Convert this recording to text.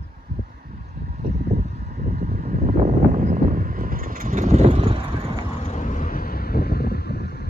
(no speech)